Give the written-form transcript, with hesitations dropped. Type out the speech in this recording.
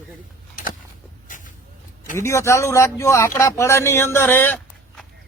Video ચાલુ રાખજો. આપણા પડાની અંદર એ.